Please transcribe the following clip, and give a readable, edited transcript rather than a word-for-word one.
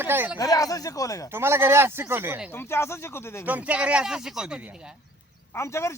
काय? घरी असं शिकवलंय का? तुम्हाला घरी असं शिकवले? तुमच्या असं शिकवते ते घरी? तुमच्या घरी असं शिकवते. आमच्या घरी.